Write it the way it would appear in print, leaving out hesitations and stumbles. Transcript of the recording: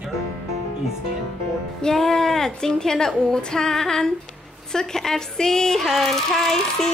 耶，今天的午餐吃 KFC 很开心。